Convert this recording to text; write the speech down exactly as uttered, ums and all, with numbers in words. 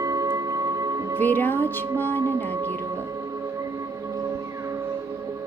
ವಿರಾಜಮಾನನಾಗಿರುವ.